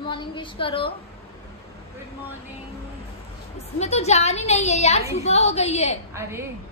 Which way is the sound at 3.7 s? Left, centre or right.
Left.